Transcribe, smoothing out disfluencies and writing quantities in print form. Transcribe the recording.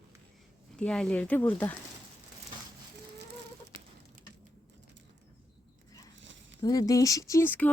Diğerleri de burada. Böyle değişik cins.